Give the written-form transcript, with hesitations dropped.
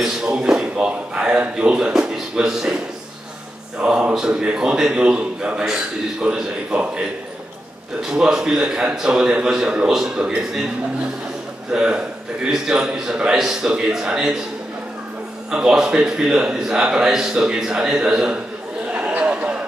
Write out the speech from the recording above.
Müssen wir unbedingt machen. Bayern, Jodeln, das muss sein. Ja, haben wir gesagt, wer kann denn jodeln? Ja, weil das ist gar nicht so einfach, gell? Der Tuba-Spieler kann's, aber der muss ja blasen, da geht's nicht. Der Christian ist ein Preis, da geht's auch nicht. Ein Waschbettspieler ist auch ein Preis, da geht's auch nicht. Also.